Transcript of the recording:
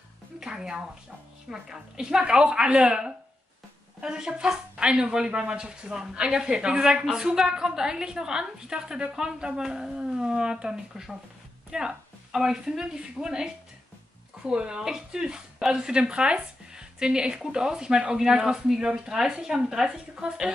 Und Kageyama mag ich auch. Ich mag alle. Ich mag auch alle. Also ich habe fast eine Volleyballmannschaft zusammen. Einer fehlt noch. Wie gesagt, ein Zuga kommt eigentlich noch an. Ich dachte, der kommt, aber hat er nicht geschafft. Ja, aber ich finde die Figuren echt cool, ja. Echt süß. Also für den Preis sehen die echt gut aus. Ich meine, original kosten die, glaube ich, 30. Haben die 30 gekostet?